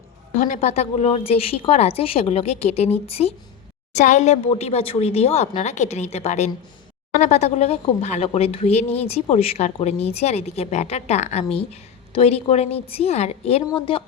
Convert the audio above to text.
ধনে পাতাগুলোর যে শিকড় আছে সেগুলোকে কেটে নিচ্ছি। চাইলে বটি বা ছুরি দিয়েও আপনারা কেটে নিতে পারেন। ধনে পাতাগুলোকে খুব ভালো করে ধুয়ে নিয়েছি, পরিষ্কার করে নিয়েছি। আর এদিকে ব্যাটারটা আমি তৈরি করে নিচ্ছি। আর এর মধ্যে